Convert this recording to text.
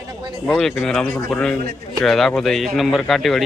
बघू शकता मित्रांनो, संपूर्ण शेळ्या दाखवत आहे. एक नंबर काटेवाडी.